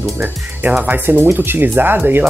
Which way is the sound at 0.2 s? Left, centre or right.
Right.